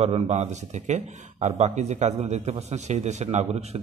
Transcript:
পারবেন বাংলাদেশে থেকে। আর বাকি যে কাজগুলো দেখতে পাচ্ছেন সেই দেশের নাগরিক।